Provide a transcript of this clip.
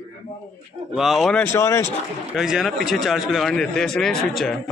वाह, honest honest. Guys ये ना पीछे चार्ज पे लगाने देते हैं, ऐसे नहीं स्विच है।